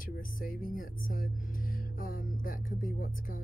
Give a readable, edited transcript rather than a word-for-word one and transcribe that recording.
To receiving it. So that could be what's going